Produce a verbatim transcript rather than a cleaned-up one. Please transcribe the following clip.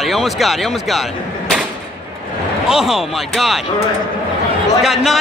He almost got it. He almost got it. Oh my God. He's got nine.